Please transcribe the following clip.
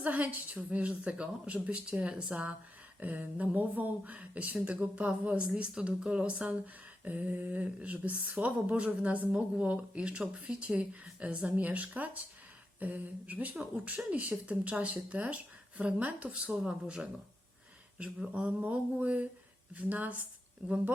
Zachęcić również do tego, żebyście za namową świętego Pawła z listu do Kolosan, żeby Słowo Boże w nas mogło jeszcze obficiej zamieszkać, żebyśmy uczyli się w tym czasie też fragmentów Słowa Bożego, żeby one mogły w nas głęboko